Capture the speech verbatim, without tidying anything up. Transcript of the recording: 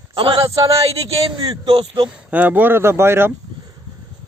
Ama Sana, sanayideki en büyük dostum. Ha, bu arada Bayram.